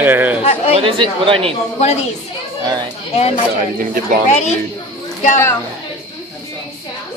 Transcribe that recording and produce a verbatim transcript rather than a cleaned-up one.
What is it? What do I need? One of these. All right. God, And my turn. you're gonna get vomited, Ready? dude. Go.